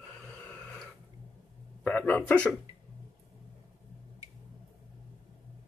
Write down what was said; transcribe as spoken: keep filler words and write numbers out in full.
Batman fishing.